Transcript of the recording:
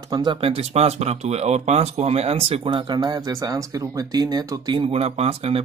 5 35, 5 प्राप्त हुए। और 5 को हमें अंश से गुणा करना है, जैसा अंश के रूप में 3 है तो 3 गुणा 5 करने।